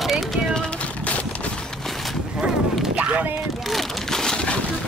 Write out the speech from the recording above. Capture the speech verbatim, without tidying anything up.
Thank you. Got it.